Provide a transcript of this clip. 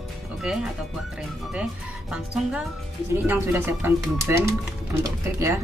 Oke, atau buah kering. Oke, langsung ke di sini yang sudah siapkan Blue Band untuk cake ya.